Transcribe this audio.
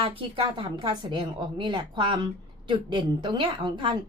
คิดกล้าทำกล้าแสดงออกนี่แหละความจุดเด่นตรงเนี้ยของท่าน